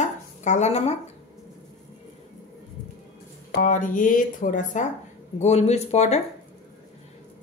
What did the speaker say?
काला नमक और ये थोड़ा सा गोल मिर्च पाउडर।